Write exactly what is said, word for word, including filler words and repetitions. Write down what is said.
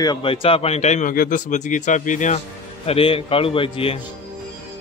अब भाई चाय पानी टाइम हो गया, दस बज गई, चाय पी रहे। अरे कालू भाई जी है।